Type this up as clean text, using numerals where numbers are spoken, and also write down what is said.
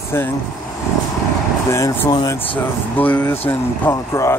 Thing. The influence of blues and punk rock.